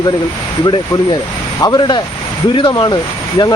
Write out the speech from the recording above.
ജീവനുകൾ ഇവിടെ പൊലിഞ്ഞേനെ. അവരുടെ ദുരിതമാണ് ഞങ്ങൾ.